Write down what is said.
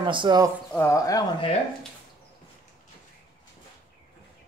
Myself Allen head.